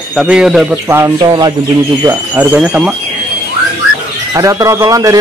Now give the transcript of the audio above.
Tapi udah dapat pantau lagi bunyi juga. Harganya sama. Ada trotolan dari